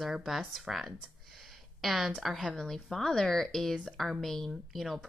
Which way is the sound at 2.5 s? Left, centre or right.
Centre.